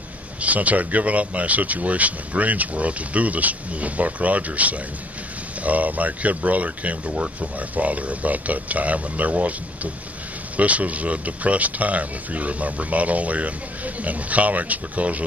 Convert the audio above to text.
Since I'd given up my situation in Greensboro to do this, the Buck Rogers thing, my kid brother came to work for my father about that time, and there wasn't this was a depressed time, if you remember, not only in comics because of